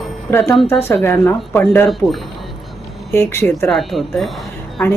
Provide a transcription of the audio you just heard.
प्रथमतः सगळ्यांना पंढरपूर हे क्षेत्र आठवतं आहे आणि.